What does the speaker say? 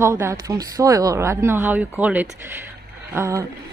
Call that from soil, or I don't know how you call it.